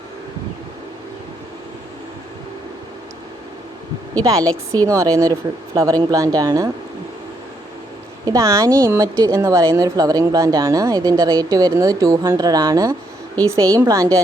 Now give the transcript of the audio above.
ഇത് അലക്സി എന്ന് പറയുന്നൊരു ഫ്ലവറിങ് പ്ലാന്റ് ആണ്. ഇത് ആനി ഇമ്മറ്റ് എന്ന് പറയുന്നൊരു ഫ്ലവറിങ് പ്ലാന്റ് ആണ്. ഇതിന്റെ റേറ്റ് വരുന്നത് 200 ആണ്. ഈ സെയിം പ്ലാന്റ്.